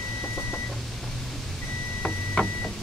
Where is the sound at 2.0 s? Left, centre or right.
Left.